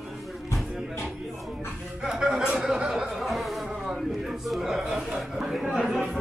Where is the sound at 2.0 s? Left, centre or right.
Centre.